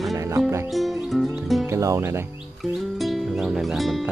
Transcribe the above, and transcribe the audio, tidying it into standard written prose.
Ở Đại Lộc đây. Thì cái lô này đây, cái lô này là mình.